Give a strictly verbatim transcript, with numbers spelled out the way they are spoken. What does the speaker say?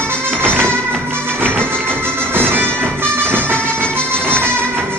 (no speech)